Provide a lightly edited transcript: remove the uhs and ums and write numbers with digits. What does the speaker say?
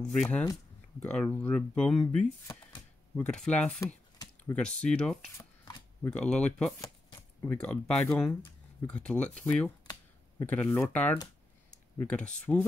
Raihan, we got a Ribombee, we got a Flaaffy, we got a Seedot, we got a Lillipup, we got a Bagon, we got a Litleo, we got a Lotad, we got a Swoobat.